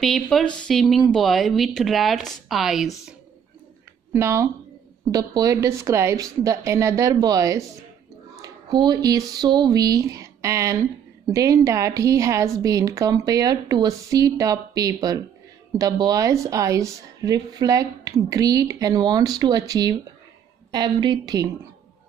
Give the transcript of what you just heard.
Paper seeming boy with rat's eyes. Now the poet describes the another boy who is so weak and then that he has been compared to a sheet of paper. The boy's eyes reflect greed and wants to achieve everything.